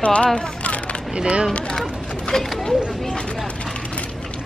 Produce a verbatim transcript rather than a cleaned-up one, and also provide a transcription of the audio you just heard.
Sauce. You do.